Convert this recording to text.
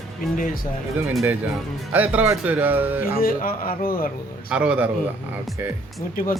Vintage സാധനം. ഇതും vintage ആണ്. അത് എത്ര വാട്ട്സ് വരും? ഇത് 60 60. 60 60. ഓക്കെ. 110.